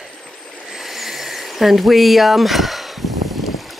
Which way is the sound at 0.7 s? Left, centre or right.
Centre.